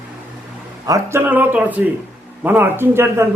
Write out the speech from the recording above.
అర్చనలో తులసి. మనం అర్చించేటువంటి.